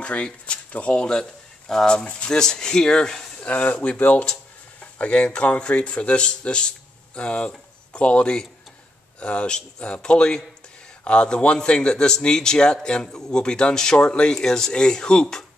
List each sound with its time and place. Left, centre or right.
0.0 s a man's voice: left
3.4 s a man's voice: left